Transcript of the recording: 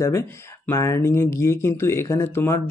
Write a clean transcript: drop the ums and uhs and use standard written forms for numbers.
যাবে। মাই আর্নিংয়ে গিয়ে কিন্তু এখানে তোমার।